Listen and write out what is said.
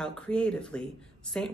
How creatively St.